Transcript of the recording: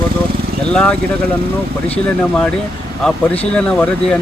ಎಲ್ಲ ಗಿಡಗಳನ್ನು ಪರಿಶೀಲನೆ ಮಾಡಿ ಆ ಪರಿಶೀಲನಾ ವರದಿಯನ್ನು.